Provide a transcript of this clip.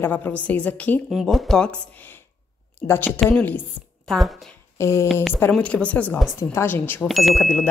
Gravar pra vocês aqui um Botox da Titânio Liss, tá? Espero muito que vocês gostem, tá, gente? Vou fazer o cabelo da